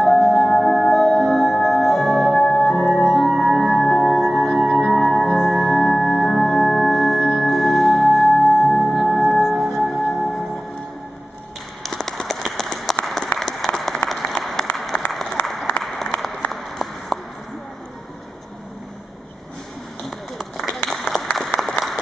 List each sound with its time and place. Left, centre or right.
0.0 s music: centre
7.3 s singing bowl: centre
11.8 s a sound: centre
13.0 s applause: centre
15.0 s applause: left
15.8 s applause: centre
20.1 s a sound: centre
20.8 s applause: centre